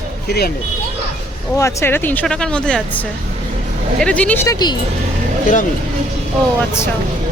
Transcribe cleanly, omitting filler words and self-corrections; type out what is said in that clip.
300। ও আচ্ছা, এটা 300 টাকার মধ্যে যাচ্ছে। এটা জিনিসটা কি? সেরামিক। ও আচ্ছা।